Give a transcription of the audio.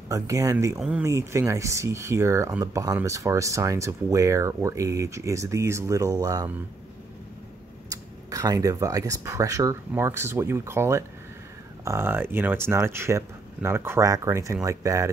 Again, the only thing I see here on the bottom as far as signs of wear or age is these little kind of, I guess, pressure marks is what you would call it. You know, it's not a chip, not a crack or anything like that.